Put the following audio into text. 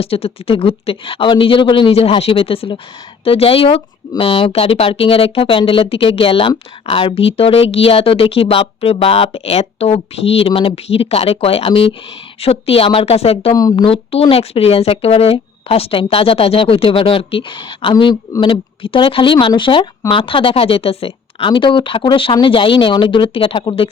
চতুর্থীতে ঘুরতে। আবার নিজের উপরে নিজের হাসি পেতেছিল। তো যাই হোক, গাড়ি পার্কিংয়ে রেখে প্যান্ডেলের দিকে গেলাম। আর ভিতরে গিয়া তো দেখি বাপরে বাপ, এত ভিড়, মানে ভিড় কারে কয়। আমি সত্যি আমার কাছে একদম নতুন এক্সপিরিয়েন্স, একেবারে ফার্স্ট টাইম, তাজা তাজা কইতে পারো আর কি। আমি মানে ভিতরে খালি মানুষের মাথা দেখা যাইতেছে। আমি তো ঠাকুরের সামনে যাই নাই, অনেক দূরের থেকে ঠাকুর।